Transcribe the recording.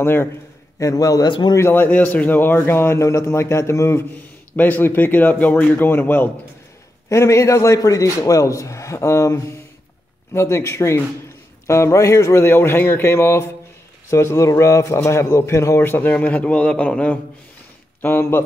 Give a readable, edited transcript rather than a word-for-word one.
There and weld. That's one reason I like this. There's no argon, no nothing like that to move. Basically, pick it up, go where you're going and weld. And I mean, it does lay pretty decent welds. Nothing extreme. Right here is where the old hanger came off, so it's a little rough. I might have a little pinhole or something there I'm gonna have to weld up. I don't know. But